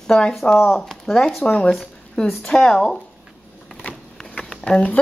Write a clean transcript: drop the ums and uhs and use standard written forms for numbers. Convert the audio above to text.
Then I saw the next one was Whose Tell. And